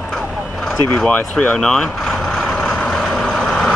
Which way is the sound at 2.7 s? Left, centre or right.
Centre.